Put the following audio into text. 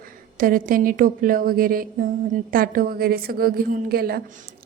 तर त्यांनी टोपलं वगैरे, ताटं वगैरे सगळं घेऊन गेला.